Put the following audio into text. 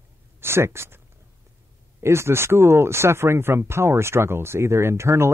Sixth, is the school suffering from power struggles, either internal?